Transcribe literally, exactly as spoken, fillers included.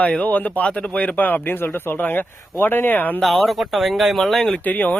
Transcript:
ஏதோ வந்து பார்த்துட்டு போயிருப்பேன் அப்படின்னு சொல்லிட்டு சொல்றாங்க. உடனே அந்த அவரைக்கொட்டை வெங்காயம் எல்லாம் எங்களுக்கு தெரியும்.